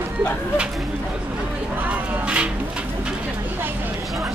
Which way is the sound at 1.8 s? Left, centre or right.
Centre.